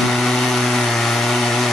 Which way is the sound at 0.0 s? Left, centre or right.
Centre.